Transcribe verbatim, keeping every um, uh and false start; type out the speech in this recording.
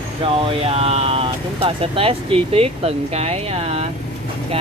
Rồi à, chúng ta sẽ test chi tiết từng cái à,